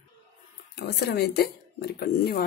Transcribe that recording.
అవసరమైతే మరి కొన్ని.